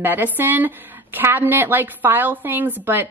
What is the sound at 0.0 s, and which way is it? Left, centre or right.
A woman's voice, right.